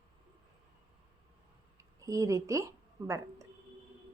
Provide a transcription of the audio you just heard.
ಈ ರೀತಿ ಬರುತ್ತೆ.